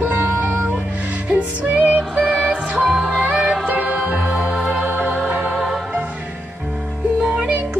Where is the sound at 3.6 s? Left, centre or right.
Right.